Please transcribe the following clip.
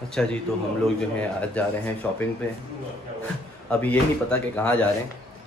अच्छा जी, तो हम लोग जो है आज जा रहे हैं शॉपिंग पे। अभी ये नहीं पता कि कहाँ जा रहे हैं।